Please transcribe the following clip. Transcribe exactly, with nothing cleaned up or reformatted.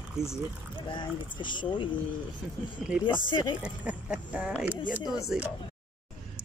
Plaisir. Ben, il est très chaud, il est, Il est bien serré. Il est bien dosé.